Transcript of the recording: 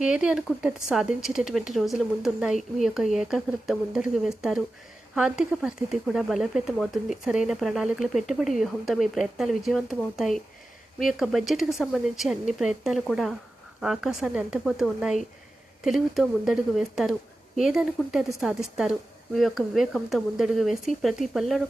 ఏది అనుకుంటే అది సాధించేటటువంటి రోజులు ముందున్నాయి. మీ యొక్క ఏకాగ్రత ముందడుగు వేస్తారు. ఆర్థిక పరిస్థితి కూడా బలోపేతమవుతుంది. సరైన ప్రణాళికలు, పెట్టుబడి వ్యూహంతో మీ ప్రయత్నాలు విజయవంతమవుతాయి. మీ యొక్క బడ్జెట్కు సంబంధించి అన్ని ప్రయత్నాలు కూడా ఆకాశాన్ని అంటబోతూ ఉన్నాయి. తెలివితో ముందడుగు వేస్తారు. ఏదనుకుంటే అది సాధిస్తారు. మీ యొక్క వివేకంతో ముందడుగు వేసి ప్రతి పనిలోనూ.